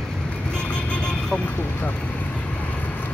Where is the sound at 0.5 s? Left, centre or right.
Centre.